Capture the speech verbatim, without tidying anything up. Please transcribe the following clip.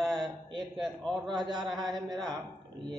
एक और रह जा रहा है मेरा ये।